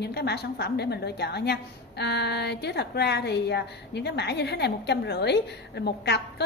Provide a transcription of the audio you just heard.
Những cái mã sản phẩm để mình lựa chọn nha. Chứ thật ra thì những cái mã như thế này 150 một cặp có.